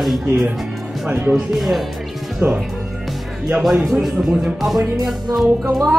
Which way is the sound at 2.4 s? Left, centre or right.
Right.